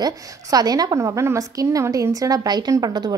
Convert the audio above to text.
So அது என்ன பண்ணுவோம் அப்படின்னா நம்ம ஸ்கின்னை வந்துட்டு இன்ஸ்டண்ட்டாக பிரைட்டன் பண்ணுறது.